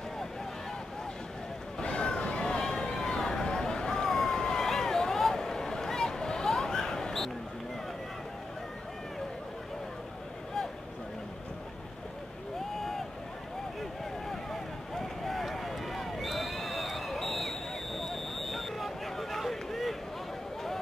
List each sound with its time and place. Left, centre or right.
1.8 s vehicle: left
3.1 s a sound: centre
14.3 s run: centre